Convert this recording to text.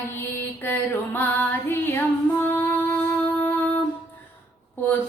Karumariamma.